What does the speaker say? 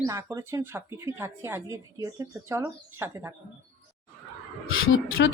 না করেছেন, সব কিছুই থাকছে আজকের ভিডিওতে। তো চলো সাথে থাকুন। সূত্র।